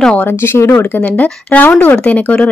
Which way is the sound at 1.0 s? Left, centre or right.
Left.